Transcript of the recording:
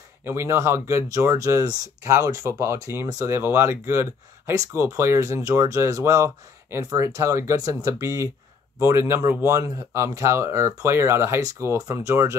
And we know how good Georgia's college football team, so they have a lot of good high school players in Georgia as well. And for Tyler Goodson to be voted number one player out of high school from Georgia.